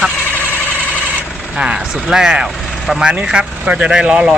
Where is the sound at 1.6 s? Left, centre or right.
Centre.